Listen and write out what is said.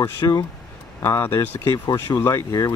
Fourchu. There's the Cape Forchu light here.